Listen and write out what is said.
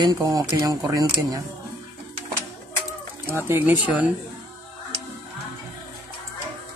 Kung okay yung kuryente niya. Ang ating ignition.